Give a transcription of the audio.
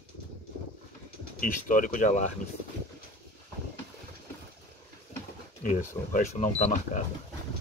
Histórico de alarmes. Isso, o resto não está marcado.